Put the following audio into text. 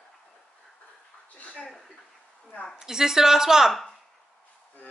Just show. No. Is this the last one?